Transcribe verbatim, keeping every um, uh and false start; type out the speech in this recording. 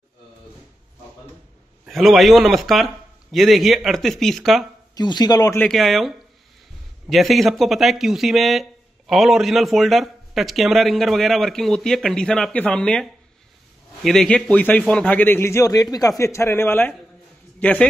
Hello भाइयों नमस्कार। ये देखिए अड़तीस पीस का क्यूसी का लॉट लेके आया हूँ। जैसे कि सबको पता है क्यूसी में all original folder, touch camera, ringer वगैरह वर्किंग होती है। कंडीशन आपके सामने है। ये देखिए कोई सा भी फोन उठा के देख लीजिए और रेट भी काफी अच्छा रहने वाला है। जैसे।